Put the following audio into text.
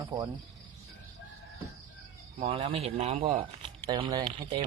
ฝน มองแล้วไม่เห็นน้ำก็เติมเลยให้เต็ม